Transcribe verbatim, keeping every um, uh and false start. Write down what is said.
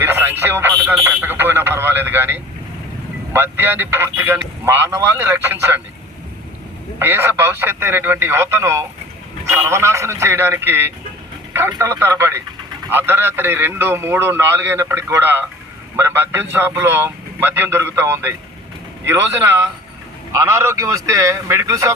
మీరు సంక్షేమ పథకాలు పెట్టకపోయినా పర్వాలేదు, కానీ మద్యాన్ని పూర్తిగా మానవాళిని రక్షించండి. దేశ భవిష్యత్తు అయినటువంటి యువతను సర్వనాశనం చేయడానికి గంటల తరబడి అర్ధరాత్రి రెండు మూడు నాలుగు అయినప్పటికీ కూడా మరి మద్యం షాపులో మద్యం దొరుకుతూ ఉంది. ఈ రోజున అనారోగ్యం వస్తే మెడికల్ షాప్.